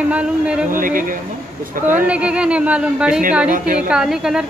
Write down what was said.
मालूम मेरे को लेके गए? कौन लेके गए नहीं मालूम। बड़ी गाड़ी थी, काली कलर।